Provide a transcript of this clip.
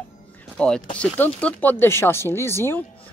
Ó, você tanto pode deixar assim lisinho,